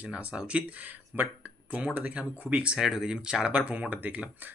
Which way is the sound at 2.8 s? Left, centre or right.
Centre.